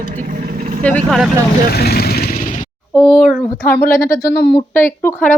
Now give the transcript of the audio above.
Heavy খারাপ লাগছে এখন। ওর থার্মোলাইনারটার জন্য মুডটা একটু খারাপ।